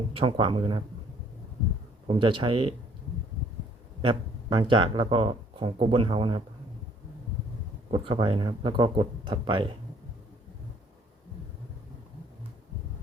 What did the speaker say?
ช่องขวามือนะครับ ผมจะใช้ แอปบางจากแล้วก็ของ Global House นะครับ กดเข้าไปนะครับ แล้วก็กดถัดไป